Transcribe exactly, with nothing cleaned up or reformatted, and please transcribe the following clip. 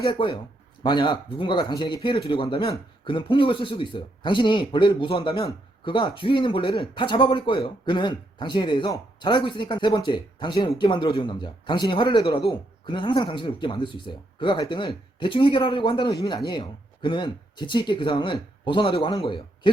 할 거예요. 만약 누군가가 당신에게 피해를 주려고 한다면 그는 폭력을 쓸 수도 있어요. 당신이 벌레를 무서워한다면 그가 주위에 있는 벌레를 다 잡아버릴 거예요. 그는 당신에 대해서 잘 알고 있으니까. 세 번째, 당신을 웃게 만들어주는 남자. 당신이 화를 내더라도 그는 항상 당신을 웃게 만들 수 있어요. 그가 갈등을 대충 해결하려고 한다는 의미는 아니에요. 그는 재치있게 그 상황을 벗어나려고 하는 거예요.